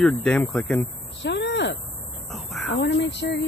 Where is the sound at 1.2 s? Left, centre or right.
Left.